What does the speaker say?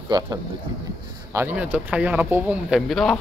것 같은 느낌이. 아니면 저 타이어 하나 뽑으면 됩니다.